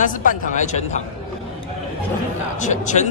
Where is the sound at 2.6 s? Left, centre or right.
Left.